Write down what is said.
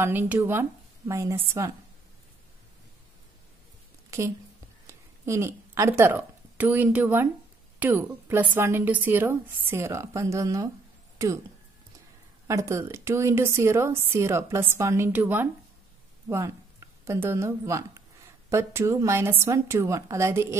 1 into 1 minus 1. Okay, ഇനി അടുത്ത row 2 into 1 2 plus 1 into 0 0. അപ്പം എന്ത് വന്നു? 2. അടുത്തത് 2 into 0 0 plus 1 into 1 1. അപ്പം എന്ത് വന്നു? 1. അപ്പം 2 മൈനസ് 1 2 1. അതായത്.